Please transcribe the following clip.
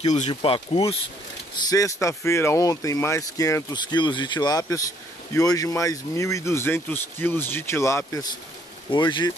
Quilos de pacus. Sexta-feira, ontem, mais 500 quilos de tilápias. E hoje mais 1.200 quilos de tilápias. Hoje